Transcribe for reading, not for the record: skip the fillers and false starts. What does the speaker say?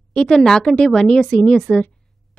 ఇతను నాకంటే 1 year senior sir.